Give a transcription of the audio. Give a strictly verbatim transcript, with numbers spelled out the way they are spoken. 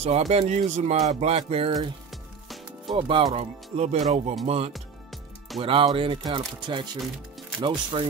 So I've been using my BlackBerry for about a little bit over a month without any kind of protection, no stream.